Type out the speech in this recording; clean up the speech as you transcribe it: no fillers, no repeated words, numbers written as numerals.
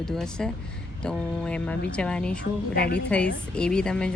બધું હશે, તો હું એમાં બી જવાની છું. રેડી થઈશ એ બી તમે.